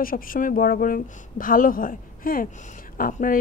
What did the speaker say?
সবসময় বরাবর ভালো হয়। হ্যাঁ, আপনারা।